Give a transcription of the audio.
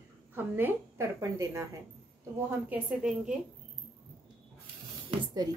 हमने तर्पण देना है। तो वो हम कैसे देंगे, इस तरीके।